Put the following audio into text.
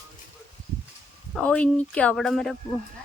ഓ, എനിക്ക് അവിടം വരെ.